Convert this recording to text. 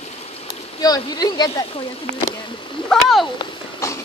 Yo, if you didn't get that, Cole, you have to do it again. No!